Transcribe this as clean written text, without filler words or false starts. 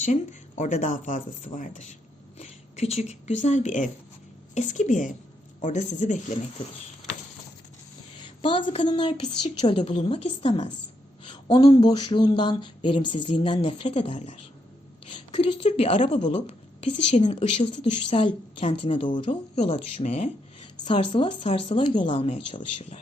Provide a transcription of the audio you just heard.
İçin orada daha fazlası vardır. Küçük, güzel bir ev, eski bir ev orada sizi beklemektedir. Bazı kadınlar pisişik çölde bulunmak istemez. Onun boşluğundan, verimsizliğinden nefret ederler. Külüstür bir araba bulup Pisişe'nin ışıltı düşsel kentine doğru yola düşmeye, sarsıla sarsıla yol almaya çalışırlar.